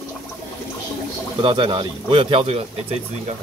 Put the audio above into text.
不知道在哪里。我有挑这个，哎，这一只应该。